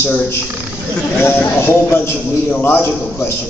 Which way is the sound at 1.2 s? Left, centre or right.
Left.